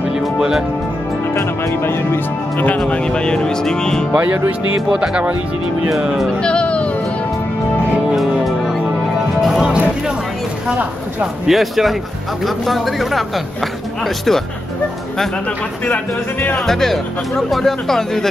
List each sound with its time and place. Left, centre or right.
0.4 s speech: centre
1.3 s speech: left
2.9 s speech: centre
4.1 s music: right
4.8 s speech: centre
5.9 s speech: centre
6.4 s music: centre
9.4 s music: centre
11.4 s speech: centre
16.5 s speech: centre